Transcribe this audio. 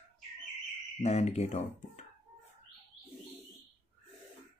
NAND gate output.